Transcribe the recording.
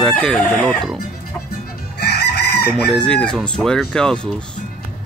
De aquel, del otro. Como les dije, son sweater Kelsos.